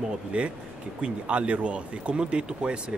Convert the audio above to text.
Mobile, che quindi ha le ruote, come ho detto può essere